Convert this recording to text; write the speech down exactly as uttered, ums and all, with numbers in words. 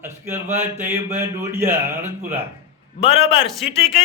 અસ્કરભાઈ તૈયબભાઈ ડોડિયા, આણંદપુરા. બરોબર. સિટી કઈ?